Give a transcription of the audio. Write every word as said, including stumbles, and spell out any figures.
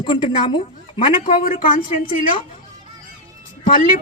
జరుపుకుంటున్నాము. మన కోవూరు కాన్స్టిట్యున్సీలో పల్లి.